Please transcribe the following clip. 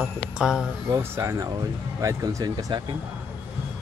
Ka. Wow, sana all. Bakit concerned ka sa akin?